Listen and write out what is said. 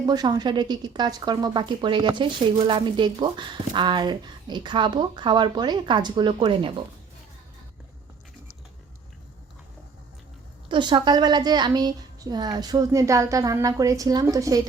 সংসারে কী কী কাজকর্ম বাকি পড়ে গেছে সেইগুলো আমি দেখব আর খাবো, খাওয়ার পরে কাজগুলো করে নেব। তো সকালবেলা যে আমি সজনে ডালটা রান্না করেছিলাম, তো সেইটা।